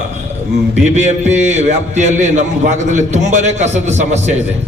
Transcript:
BBMP ವ್ಯಾಪ್ತಿಯಲ್ಲಿ ನಮ್ಮ ಭಾಗದಲ್ಲಿ ತುಂಬಾನೇ ಕಸದ ಸಮಸ್ಯೆ ಇದೆ.